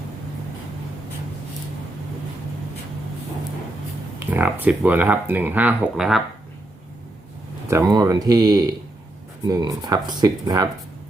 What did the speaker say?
นะครับ10บนนะครับ156นะครับ จำงวดวันที่1/10นะครับ